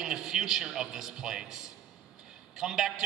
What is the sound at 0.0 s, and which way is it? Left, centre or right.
A man's voice, centre.